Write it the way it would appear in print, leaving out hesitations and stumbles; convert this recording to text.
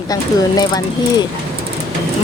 กลางคืนในวันที่